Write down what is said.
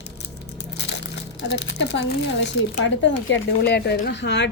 അതൊക്കെ ഭംഗിയുള്ള ഷേപ്പ്. അടുത്ത് നോക്കി അടിപൊളിയായിട്ട് വരുന്ന ഹാർട്ട്.